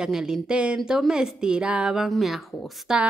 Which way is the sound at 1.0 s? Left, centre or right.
Centre.